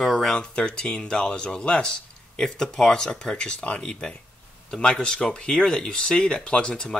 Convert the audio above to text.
For around $13 or less if the parts are purchased on eBay. The microscope here that you see that plugs into my